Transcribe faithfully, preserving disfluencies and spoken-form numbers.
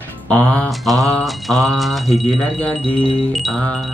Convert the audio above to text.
Aa, aa, aa, hediyeler geldi. Aa.